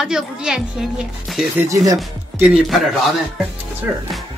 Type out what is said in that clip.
好久不见，铁铁。铁铁今天给你拍点啥呢？这儿呢。